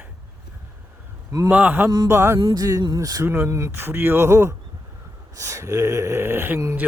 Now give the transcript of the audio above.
만반진수는 불여 생전.